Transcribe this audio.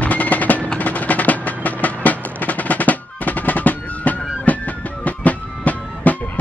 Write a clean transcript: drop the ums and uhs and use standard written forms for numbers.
(no speech)